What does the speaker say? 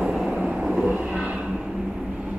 (no speech)